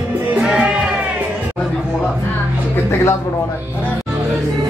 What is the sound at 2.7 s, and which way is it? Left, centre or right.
Music, left.